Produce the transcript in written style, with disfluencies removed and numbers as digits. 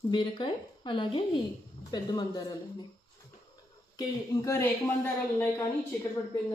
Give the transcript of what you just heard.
బీరకాయ, అలాగే ఈ పెద్ద మందారాలు. ఓకే, ఇంకా రేఖ మందారాలు ఉన్నాయి కానీ చీకటి పడిపోయింది.